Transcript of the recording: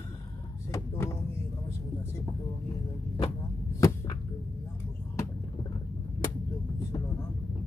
색동이 가만있어 보자. 색동이 여기 있나? 여기 있나 보자. 색동이 있을라나?